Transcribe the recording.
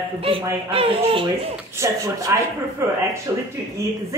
That would be my other choice. That's what I prefer actually to eat.